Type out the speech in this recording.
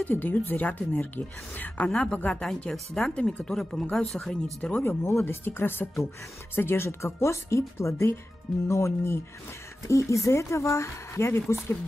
И дают заряд энергии. Она богата антиоксидантами, которые помогают сохранить здоровье, молодость и красоту. Содержит кокос и плоды нони. И из-за этого я Викуське.